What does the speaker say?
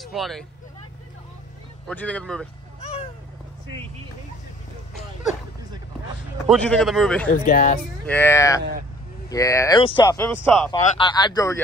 Funny. What'd you think of the movie? See, he hates it because like. What'd you think of the movie? It was gas. Yeah. Yeah, it was tough. It was tough. I'd go again.